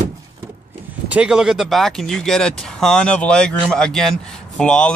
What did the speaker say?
Take a look at the back and you get a ton of legroom. Again, flawless.